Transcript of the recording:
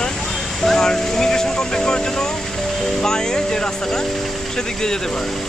আর immigration complete করার জন্য বাঁয়ে যে রাস্তাটা সেদিক দিয়ে যেতে পারেন।